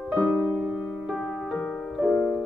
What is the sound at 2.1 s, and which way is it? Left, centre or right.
Music, left.